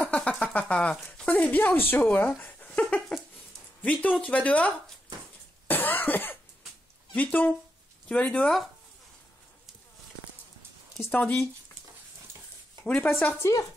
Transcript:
On est bien au chaud, hein. Vuitton, tu vas dehors? Vuitton, tu vas aller dehors? Qu'est-ce que t'en dis? Vous voulez pas sortir?